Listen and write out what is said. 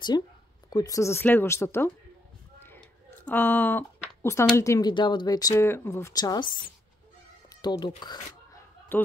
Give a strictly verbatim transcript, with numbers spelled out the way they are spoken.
Които са за следващата. А останалите им ги дават вече в час. Тодок.